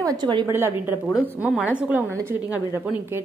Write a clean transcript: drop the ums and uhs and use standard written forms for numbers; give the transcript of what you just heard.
வச்சு வழிபடலை அப்படின்றப்ப கூட சும்மா மனசுக்குள்ள அவங்க நினைச்சுக்கிட்டீங்க அப்படின்றப்போ நீங்க.